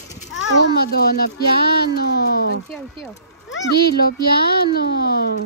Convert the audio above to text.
Oh Madonna, piano. Anch'io, anch'io. Dillo piano.